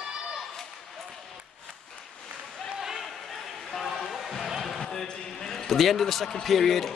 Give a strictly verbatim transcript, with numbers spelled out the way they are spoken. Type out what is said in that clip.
But the end of the second period.